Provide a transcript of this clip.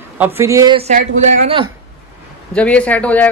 अब फिर ये सेट हो जाएगा ना, जब ये सेट हो जाएगा।